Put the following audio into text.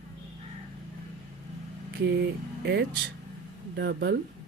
KH double.